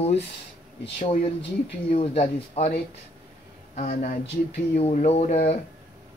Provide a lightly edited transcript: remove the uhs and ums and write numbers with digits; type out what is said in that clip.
It shows you the GPUs that is on it, and a GPU loader.